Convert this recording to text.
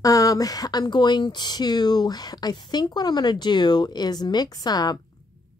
I think what I'm going to do is mix up.